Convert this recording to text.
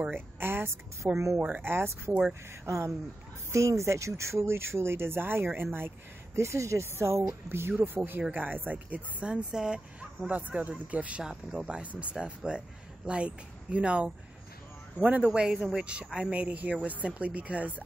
Ask for more. Ask for things that you truly, truly desire. And like, this is just so beautiful here, guys. Like, it's sunset. I'm about to go to the gift shop and go buy some stuff. But like, you know, one of the ways in which I made it here was simply because